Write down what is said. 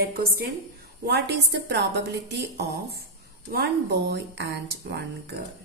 Question, what is the probability of one boy and one girl?